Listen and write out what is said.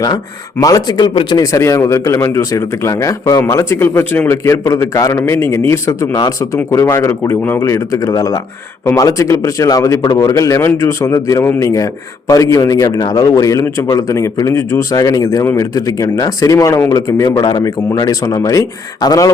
மலச்சிக்கல் பிரச்சனை சரியாகுவதற்கு lemon juice எடுத்துக்கலாங்க. இப்போ மலச்சிக்கல் பிரச்சனை உங்களுக்கு ஏற்படுறதுக்கு காரணமே நீங்கள் நீர் சத்தும் நார் சத்தும் குறைவாக இருக்கக்கூடிய உணவுகளை எடுத்துக்கிறதால தான். இப்போ மலச்சிக்கல் பிரச்சனையில் அவதிப்படுபவர்கள் லெமன் ஜூஸ் வந்து தினமும் நீங்கள் பருகி வந்தீங்க அப்படின்னா, அதாவது ஒரு எலுமிச்சம் பழத்தை நீங்கள் பிழிஞ்சு ஜூஸாக நீங்கள் தினமும் எடுத்துட்டு இருக்கீங்க அப்படின்னா செரிமானம் உங்களுக்கு மேம்பட ஆரம்பிக்கும். முன்னாடி சொன்ன மாதிரி. அதனால்